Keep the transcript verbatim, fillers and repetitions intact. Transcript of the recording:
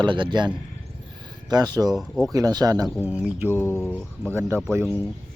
Talaga dyan. Kaso, okay lang sana kung medyo maganda pa yung.